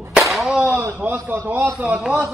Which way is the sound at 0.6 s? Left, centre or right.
Centre.